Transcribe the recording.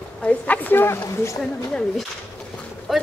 Action. Des conneries avec.